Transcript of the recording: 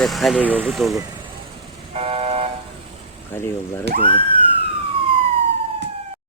Kale yolu dolu. Kale yolları dolu.